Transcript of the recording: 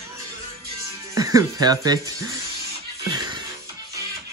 Perfekt.